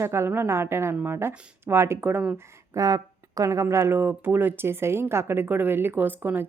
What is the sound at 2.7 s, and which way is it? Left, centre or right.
Speech, right.